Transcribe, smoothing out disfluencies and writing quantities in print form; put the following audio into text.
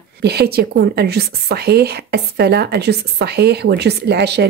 بحيث يكون الجزء الصحيح أسفل الجزء الصحيح والجزء العشري.